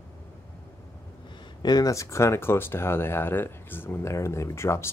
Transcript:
I think that's kind of close to how they had it, because when they're and they would drop